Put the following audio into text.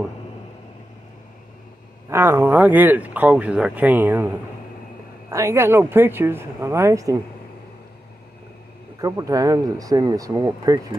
I don't know, I get it as close as I can. I ain't got no pictures. I've asked him a couple times to send me some more pictures.